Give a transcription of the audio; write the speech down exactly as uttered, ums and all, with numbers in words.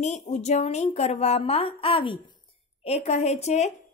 ઉજવણી કરવામાં આવી. એ કહે છે.